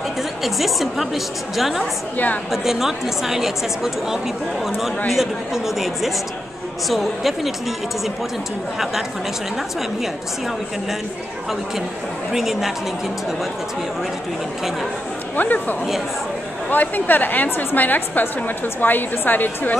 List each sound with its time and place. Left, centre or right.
0.4 s a woman's voice: centre
12.3 s a woman's voice: centre
15.3 s a woman's voice: left
16.7 s a woman's voice: left